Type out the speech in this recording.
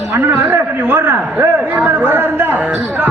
அண்ணனை நீ ஓடுற. உயிர் மேல பயம் இருந்தா.